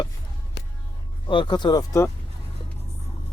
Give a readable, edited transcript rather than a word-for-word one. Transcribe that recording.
Arka tarafta.